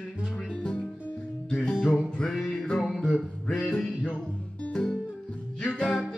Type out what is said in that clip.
Creek. They don't play it on the radio. You got